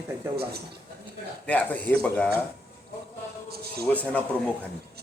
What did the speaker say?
त्यांच्यावर असणार. नाही, आता हे बघा, शिवसेना प्रमुखांनी.